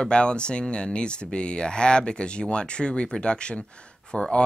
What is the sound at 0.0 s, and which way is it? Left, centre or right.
Speech, left.